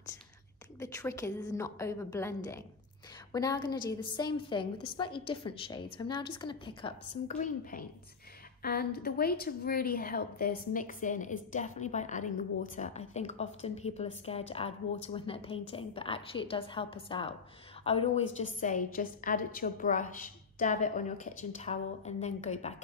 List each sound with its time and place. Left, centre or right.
0.7 s a woman's voice: centre
8.6 s a woman's voice: left